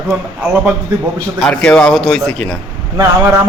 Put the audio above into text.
এখন আল্লাহ পাক যদি ভবিষ্যতে আর কেউ আহত হয়েছে কিনা? না, আমার।